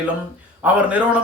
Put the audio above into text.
அவர் நிறுவனம்.